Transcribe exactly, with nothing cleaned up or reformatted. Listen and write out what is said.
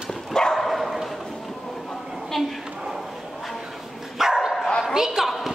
Mennään. Vika!